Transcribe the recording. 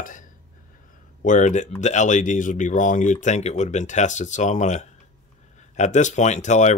Where the LEDs would be wrong. You would think it would have been tested. So I'm going to, at this point, until I